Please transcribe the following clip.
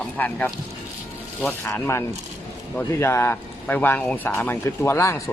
ำคัญครับ ตัวฐานมัน ตัวที่จะไปวางองศามันคือตัวล่างสุด